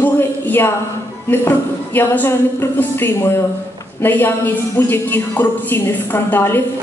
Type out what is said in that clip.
Друге, я вважаю неприпустимою наявність будь-яких корупційних скандалів.